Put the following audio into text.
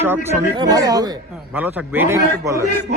কৃষক শ্রমিক মজদুর ভালো থাকবে, এটাই একটু বলেন।